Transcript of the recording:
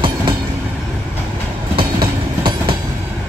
(no speech)